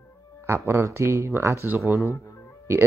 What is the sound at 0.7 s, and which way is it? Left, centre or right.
Speech, right.